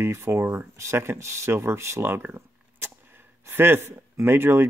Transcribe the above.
For second Silver Slugger. Fifth, Major League.